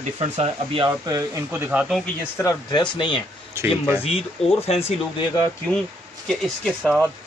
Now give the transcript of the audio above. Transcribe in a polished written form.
Difference है। अभी आप इनको दिखाता हूँ कि ये इस तरह ड्रेस नहीं है, ये मजीद और फैंसी लुक देगा। क्यों कि इसके साथ।